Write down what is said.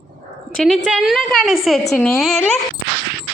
ಚಿನ್ನಿ ಚೆನ್ನಾಗಿ ಕಾಣಿಸ್ತದೆ ಚಿನ್ನಿ ಎಲ್ಲಿ?